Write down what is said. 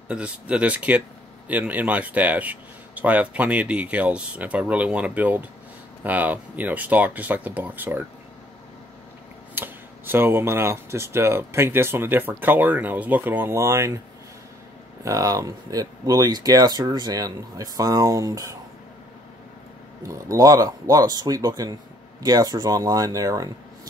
Of this kit in my stash. So I have plenty of decals if I really want to build, you know, stock just like the box art. So I'm gonna just paint this one a different color, and I was looking online at Willie's Gassers, and I found a lot of sweet looking gassers online there, and